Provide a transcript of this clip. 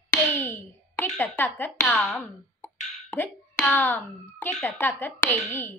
Tei kitta taka tam, dhit tam kitta taka tei.